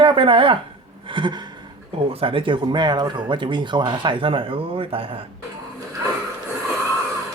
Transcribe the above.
ม่ไปไหนอ่ะ โอ้สายได้เจอคุณแม่แล้วโถว่าจะวิ่งเข้าหาใส่ซะหน่อย โอ้ยตายห่า